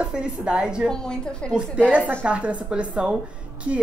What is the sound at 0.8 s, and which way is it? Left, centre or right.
Speech, centre.